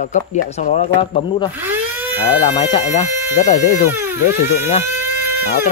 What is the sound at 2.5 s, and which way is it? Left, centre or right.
Speech, centre.